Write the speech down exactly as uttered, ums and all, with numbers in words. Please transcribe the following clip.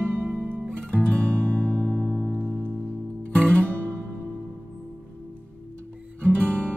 (no speech)